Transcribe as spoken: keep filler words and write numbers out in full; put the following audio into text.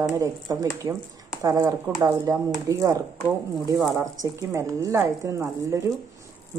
രക്തം വെക്കും, തലകറക്കം ഉണ്ടാവില്ല, മുടി കറക്കും, മുടി വളർച്ചയ്ക്കും എല്ലാത്തിനും നല്ലൊരു.